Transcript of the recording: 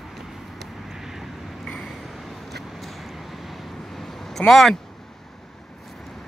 Come on.